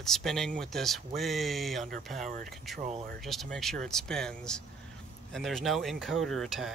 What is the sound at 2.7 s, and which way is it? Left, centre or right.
Speech, right.